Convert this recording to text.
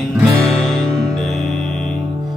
Deng deng.